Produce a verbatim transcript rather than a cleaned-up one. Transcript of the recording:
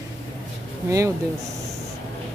Meu Deus.